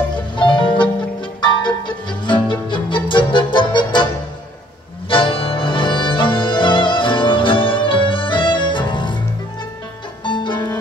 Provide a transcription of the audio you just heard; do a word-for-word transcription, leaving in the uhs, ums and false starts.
(no speech)